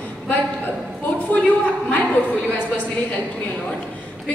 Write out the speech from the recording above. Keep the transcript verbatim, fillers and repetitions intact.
But uh, portfolio, my portfolio has personally helped me a lot.